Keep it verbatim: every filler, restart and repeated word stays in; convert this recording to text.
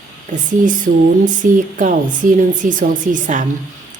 ก็สี่ศูนย์สี่เก้าสี่หนึ่งสี่สองสี่สาม